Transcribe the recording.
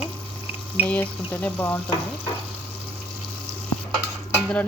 నెయ్యి వేసుకుంటేనే బాగుంటుంది. ఇందులోనే.